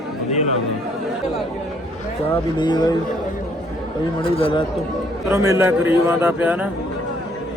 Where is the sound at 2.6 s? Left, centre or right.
Centre.